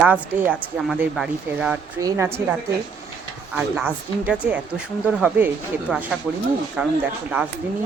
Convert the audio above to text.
Last day আজকে আমাদের বাড়ি ফেরা, ট্রেন আছে রাতে। আর লাস্ট দিনটা যে এত সুন্দর হবে সে তো আশা করিনি, কারণ দেখো লাস্ট দিনই।